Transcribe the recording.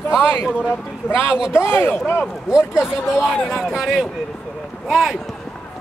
Hai! Bravo, dă-i-o! Urcă să moare la careu! Hai!